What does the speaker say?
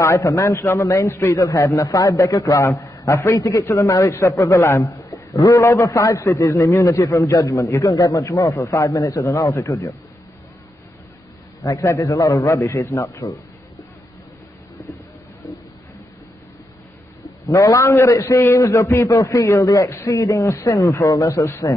Life, a mansion on the main street of heaven, a five-decker crown, a free ticket to the marriage supper of the Lamb, rule over 5 cities and immunity from judgment. You couldn't get much more for 5 minutes at an altar, could you? Except it's a lot of rubbish, it's not true. No longer, it seems, do people feel the exceeding sinfulness of sin.